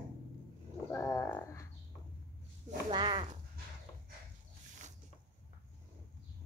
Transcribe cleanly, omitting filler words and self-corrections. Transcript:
Wow.